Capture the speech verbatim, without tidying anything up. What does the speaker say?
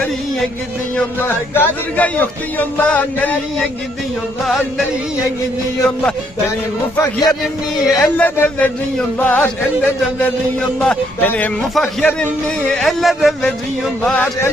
Nereye gidiyorlar? Kadırga yok diyorlar. Nereye gidiyorlar? Nereye gidiyorlar? Benim ufak yerimi ellere veriyorlar, ellere veriyorlar. Benim ufak yerimi ellere veriyorlar.